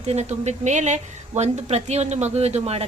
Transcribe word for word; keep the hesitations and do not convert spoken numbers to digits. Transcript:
ತುಂಬಿದ ಮೇಲೆ ಒಂದು ಪ್ರತಿಯೊಂದು ಮಗುವಿದು.